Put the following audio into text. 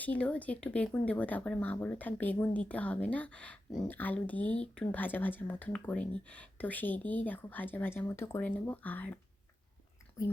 ছিল যে একটু বেগুন দেবো, তারপরে মা বললো থাক বেগুন দিতে হবে না, আলু দিয়েই একটু ভাজা ভাজা মতন করে নিই। তো সেই দিয়েই দেখো ভাজা ভাজা মতো করে নেবো। আর ওই।